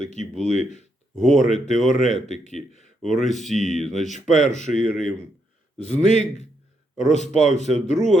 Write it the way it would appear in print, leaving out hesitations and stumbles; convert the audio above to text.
Такі були гори теоретики в Росії. Значить, перший Рим зник, розпався друга.